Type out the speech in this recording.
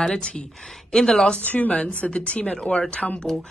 In the last 2 months, the team at OR Tambo